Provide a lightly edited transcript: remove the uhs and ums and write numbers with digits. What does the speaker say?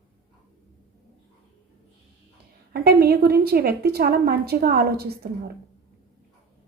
అంటే మీ గురించి ఈ వ్యక్తి చాలా మంచిగా ఆలోచిస్తున్నారు.